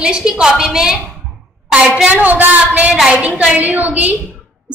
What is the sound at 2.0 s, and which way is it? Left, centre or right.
A woman's voice, right.